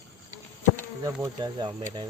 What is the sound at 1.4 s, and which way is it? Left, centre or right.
Speech, right.